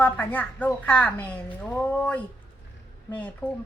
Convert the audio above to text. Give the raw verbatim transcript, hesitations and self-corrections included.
พยาธิโรคค่าแม่นี่โอ้ย แม่ภูมิ.